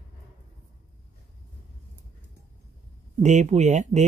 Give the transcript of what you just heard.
내부에.